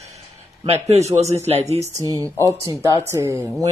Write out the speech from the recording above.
My page wasn't like this thing up till that when.